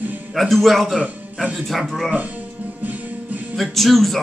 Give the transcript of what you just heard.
And the welder and the temperer. The chooser.